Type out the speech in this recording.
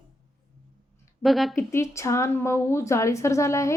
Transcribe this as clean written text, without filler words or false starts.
बघा किती छान मऊ जाळीसर झाला आहे.